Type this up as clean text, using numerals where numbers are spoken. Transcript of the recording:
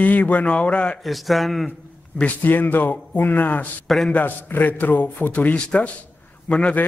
Y bueno, ahora están vistiendo unas prendas retrofuturistas. Bueno, de